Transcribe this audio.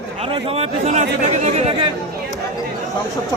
আরো সবাই পিছনে আছে, দেখে দেখে দেখে। সংসদ।